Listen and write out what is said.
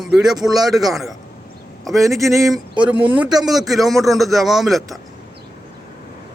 Video ഫുള്ളായിട്ട് കാണുക. അപ്പോൾ എനിക്കിനിയും ഒരു 350 കിലോമീറ്റർ ഉണ്ട് ദമാമിലെത്താൻ.